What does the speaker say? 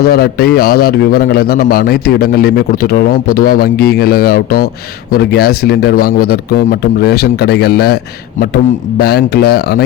ஆதார் அட்டை, ஆதார் விவரங்களை தான் நம்ம அனைத்து இடங்கள்லையுமே கொடுத்துட்டு வரோம். பொதுவாக வங்கிகளாகட்டும், ஒரு கேஸ் சிலிண்டர் வாங்குவதற்கும் மற்றும் ரேஷன் கடைகளில் மற்றும் பேங்க்கில்.